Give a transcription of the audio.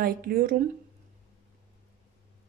Ekliyorum.